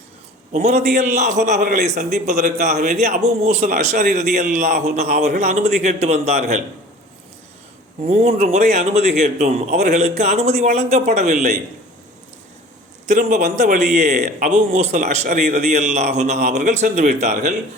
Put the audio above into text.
Umar ரலியல்லாஹு அன்ஹு அவர்களை சந்திப்பதற்காக வேண்டி அபூ மூசல் அஷ்அரி ரலியல்லாஹு அன்ஹு அவர்கள் அனுமதி கேட்டு வந்தார்கள். 3 முறை அனுமதி கேட்டும் அவர்களுக்கு அனுமதி வழங்கப்படவில்லை. திரும்ப வந்த வழியே அபூ மூசல் அஷ்அரி ரலியல்லாஹு அன்ஹு அவர்கள் சென்று விட்டார்கள்.